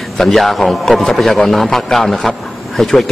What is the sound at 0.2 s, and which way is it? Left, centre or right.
A man's voice, centre.